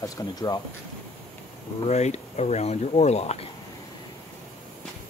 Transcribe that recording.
That's going to drop right around your oarlock.